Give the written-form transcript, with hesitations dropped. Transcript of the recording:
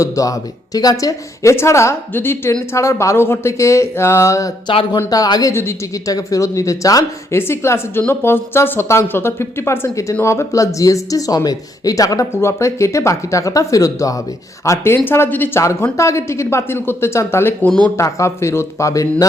দেওয়া হবে, ঠিক আছে। এছাড়া যদি ট্রেন ছাড়ার 12 ঘন্টা থেকে 4 ঘন্টা আগে যদি টিকিটটাকে ফেরত নিতে চান, এসি ক্লাসের জন্য 50% অর্থাৎ 50% কেটে নেওয়া হবে, প্লাস জিএসটি সমেত। এই টাকাটা পুরো আপনাকে কেটে বাকি টাকাটা ফেরত দেওয়া হবে। আর ট্রেন ছাড়ার যদি 4 ঘন্টা আগে টিকিট বাতিল করতে চান, তাহলে কোনো টাকা ফেরত পাবেন না।